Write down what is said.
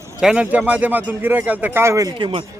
चॅनलच्या माध्यमातून गिरायकाल तर काय होईल किंमत?